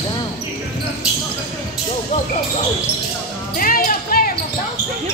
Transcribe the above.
Down. Go, go, go, go. Down your player, my.